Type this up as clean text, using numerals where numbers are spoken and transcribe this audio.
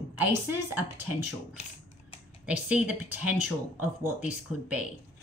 Aces are potentials. They see the potential of what this could be.